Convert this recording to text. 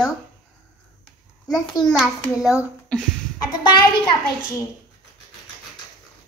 Nothing marshmallow. आता Barbie कापायची.